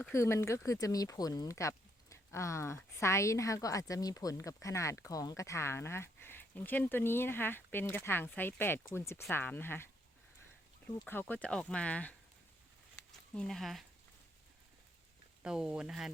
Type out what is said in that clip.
คือมันก็คือจะมีผลกับ ไซส์นะคะ ก็อาจจะมีผลกับขนาดของกระถางนะคะ อย่างเช่นตัวนี้นะคะ เป็นกระถางไซส์8คูณ13นะคะ ลูกเขาก็จะออกมา นี่นะคะ โตนะคะ